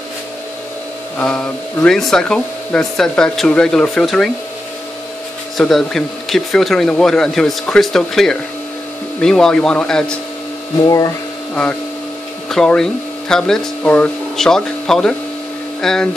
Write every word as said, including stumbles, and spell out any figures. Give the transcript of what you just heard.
Uh, rinse cycle, then set back to regular filtering so that we can keep filtering the water until it's crystal clear. Meanwhile, you want to add more uh, chlorine tablets or chalk powder, and